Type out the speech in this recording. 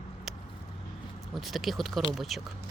От з таких от коробочок.